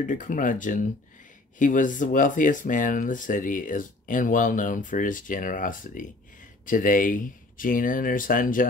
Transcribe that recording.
To Curmudgeon, he was the wealthiest man in the city and well known for his generosity. Today, Gina and her son John.